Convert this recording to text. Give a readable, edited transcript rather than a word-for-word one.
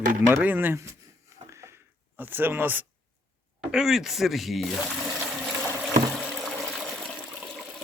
Від Марини. А це в нас від Сергія.